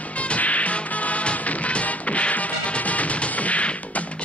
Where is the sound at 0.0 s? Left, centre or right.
Left.